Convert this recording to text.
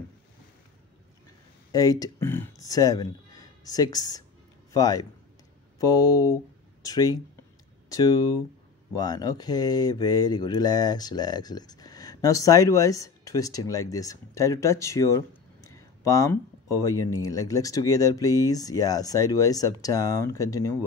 8, 7, 6, 5, 4, 3, 2, 1. Okay, very good. Relax, relax, relax. Now sidewise twisting like this. Try to touch your palm over your knee. Like legs together, please. Yeah, sideways, up, down. Continue.